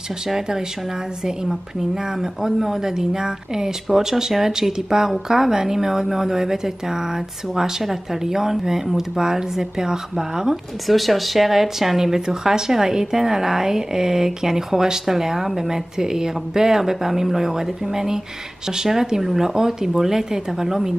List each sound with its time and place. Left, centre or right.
2.1 s speech: centre
10.9 s speech: centre